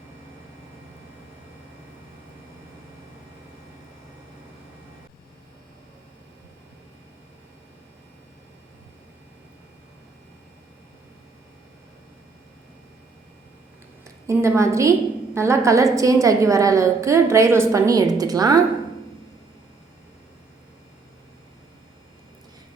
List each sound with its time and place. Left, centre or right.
14.3 s a woman's voice: centre